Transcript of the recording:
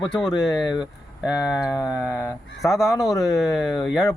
பட்சம் ஒரு சாதாரண ஒரு ஏழை.